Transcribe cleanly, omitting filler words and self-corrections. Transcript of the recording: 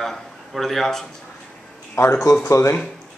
What are the options? Article of clothing.